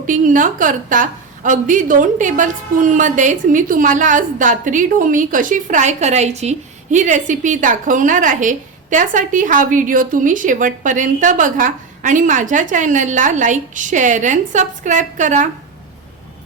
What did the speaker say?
न करता अगदी 2 टेबलस्पूनमध्येच मी तुम्हाला आज दात्री ढोमी कशी फ्राय करायची ही रेसिपी दाखवणार आहे. त्यासाठी हा व्हिडिओ तुम्ही शेवटपर्यंत बघा आणि माझ्या चॅनलला like, share and subscribe करा.